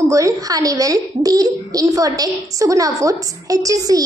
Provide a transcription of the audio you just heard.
Google, Honeywell, Deel, Infotech, Suguna Foods, HCL.